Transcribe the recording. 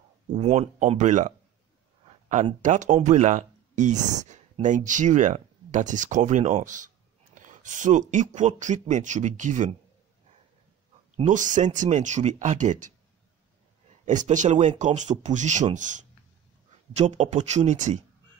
one umbrella. And that umbrella is Nigeria that is covering us. So equal treatment should be given. No sentiment should be added, especially when it comes to positions, job opportunity.